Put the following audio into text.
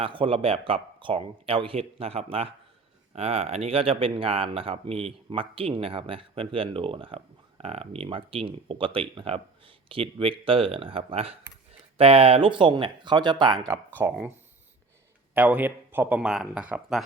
คนละแบบกับของ LH นะครับนะ อันนี้ก็จะเป็นงานนะครับมี marking นะครับนะเพื่อนๆดูนะครับ มี marking ปกตินะครับคิดเวกเตอร์นะครับนะ แต่รูปทรงเนี่ยเขาจะต่างกับของ LH พอประมาณนะครับนะ